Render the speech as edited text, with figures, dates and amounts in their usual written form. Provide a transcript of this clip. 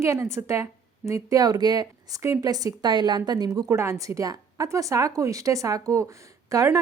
ಅನಿಸುತ್ತೆ? ನಿತ್ಯ ಅವ್ರಿಗೆ ಸ್ಕ್ರೀನ್ ಪ್ಲೇ ಸಿಗ್ತಾ ಇಲ್ಲ ಅಂತ ನಿಮಗೂ ಕೂಡ ಅನಿಸಿದ್ಯಾ? ಅಥವಾ ಸಾಕು, ಇಷ್ಟೇ ಸಾಕು, ಕರ್ಣ?